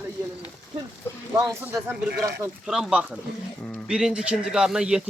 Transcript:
Bütün lansın desən bir qıraqdan tuturam, baxın. Birinci, ikinci qarına 7.